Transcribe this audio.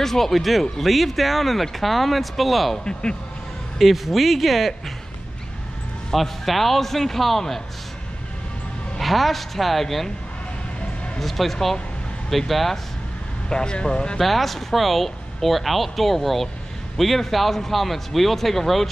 Here's what we do. Leave down in the comments below. If we get 1,000 comments, hashtagging, is this place called? Big Bass? Bass Pro. Bass Pro or Outdoor World. We get 1,000 comments. We will take a road